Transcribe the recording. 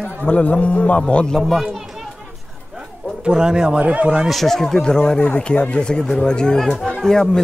मतलब लंबा, बहुत लंबा, पुराने हमारे पुरानी संस्कृति धरोहर है। देखिए आप, जैसे कि दरवाजे हो गए, ये आप।